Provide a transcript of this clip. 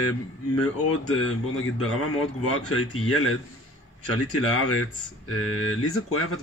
מאוד, בוא נגיד ברמה מאוד גבוהה כשהייתי ילד, כשעליתי לארץ. לי זה כואב.